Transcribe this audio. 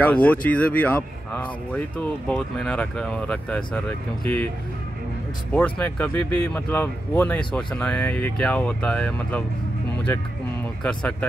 क्या वो चीज़ें भी आप? हाँ, वही तो बहुत मायना रखता है सर, क्योंकि स्पोर्ट्स में कभी भी मतलब वो नहीं सोचना है ये क्या होता है, मतलब मुझे कर सकता।